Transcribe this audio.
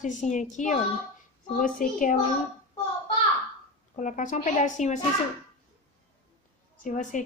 Aqui, ó. Se você quer colocar só um pedacinho assim, se você